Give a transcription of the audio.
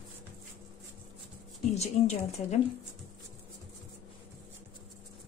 İyice inceltelim.